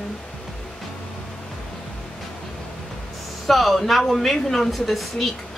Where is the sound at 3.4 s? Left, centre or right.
Centre.